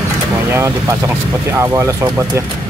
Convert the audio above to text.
Semuanya dipasang seperti awal ya sobat ya.